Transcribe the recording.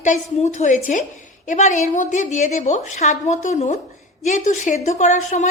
Smooth হয়েছে। এবার এর মধ্যে দিয়ে দেব স্বাদ মতো নুন। যেহেতু সেদ্ধ করার সময়